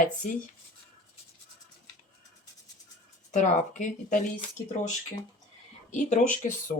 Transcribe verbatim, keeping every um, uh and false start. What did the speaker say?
Травки італійські трошки і трошки солі.